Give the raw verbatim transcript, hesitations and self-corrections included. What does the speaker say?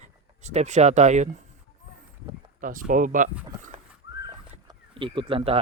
Steps yata yun. Tapos pababa. Ikot lang tayo.